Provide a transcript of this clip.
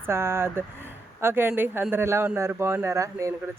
Prasad. Okay అండి, అందరు ఎలా ఉన్నారు? బాగున్నారా? నేను కూడా.